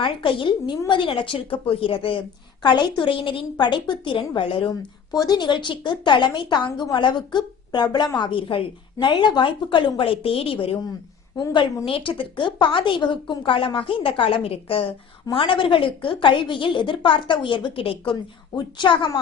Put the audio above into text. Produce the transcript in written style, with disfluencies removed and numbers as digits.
வாழ்க்கையில் நிம்மதி நிலைச்சிருக்க போகிறது. கலைத்துறையினரின் படைப்பு திறன் வளரும். பொது நிகழ்ச்சிக்கு தலைமை தாங்கும் அளவுக்கு பிரபலமாவீர்கள். நல்ல வாய்ப்புகள் உங்களை தேடி வரும். உங்கள் முன்னேற்றத்திற்கு பாதை வகுக்கும் காலமாக இந்த காலம் இருக்கு. மாணவர்களுக்கு கல்வியில் எதிர்பார்த்த உயர்வு கிடைக்கும். உற்சாகமாக.